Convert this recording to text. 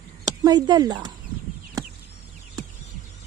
May dala.